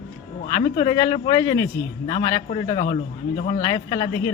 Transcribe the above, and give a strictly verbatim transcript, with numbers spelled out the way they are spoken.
ও, আমি তো রেজাল্টের পরে জেনেছি যে আমার এক কোটি টাকা হলো। আমি যখন লাইভ খেলা দেখি।